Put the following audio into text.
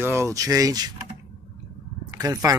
Oil change. Couldn't find.